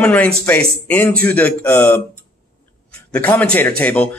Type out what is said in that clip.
Reigns' face into the commentator table.